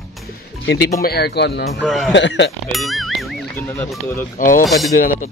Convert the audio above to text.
Hindi po may aircon, no? Pwede yung doon na natutulog. Oo, pwede doon na natutulog.